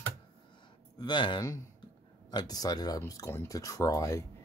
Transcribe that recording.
Then I decided I was going to try